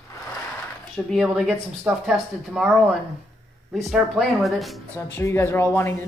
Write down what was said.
Should be able to get some stuff tested tomorrow and at least start playing with it. So I'm sure you guys are all wanting to